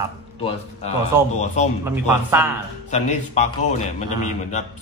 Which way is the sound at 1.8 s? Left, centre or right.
Centre.